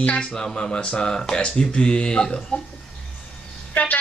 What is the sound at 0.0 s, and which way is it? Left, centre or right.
Speech, left.